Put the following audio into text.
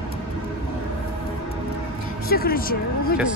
Все, короче, уходим.